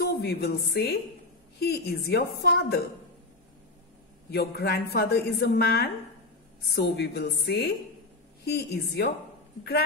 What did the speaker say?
So we will say he is your father. Your grandfather is a man, so we will say he is your grandfather.